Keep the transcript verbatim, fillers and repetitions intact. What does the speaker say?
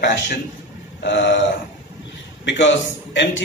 Passion, uh, because M T.